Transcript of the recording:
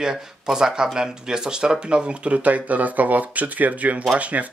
Poza kablem 24-pinowym, który tutaj dodatkowo przytwierdziłem właśnie w